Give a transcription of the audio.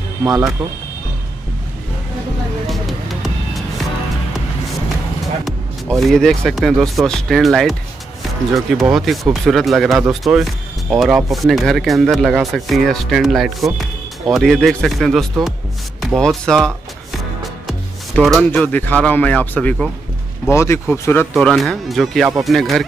माला को। और ये देख सकते हैं दोस्तों स्टैंड लाइट, जो कि बहुत ही खूबसूरत लग रहा है दोस्तों, और आप अपने घर के अंदर लगा सकते हैं ये स्टैंड लाइट को। और ये देख सकते हैं दोस्तों बहुत सा तोरण जो दिखा रहा हूँ मैं आप सभी को, बहुत ही खूबसूरत तोरण है जो कि आप अपने घर।